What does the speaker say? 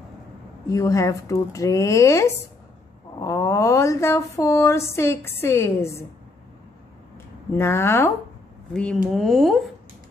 You have to trace all the 4 sixes. Now we move.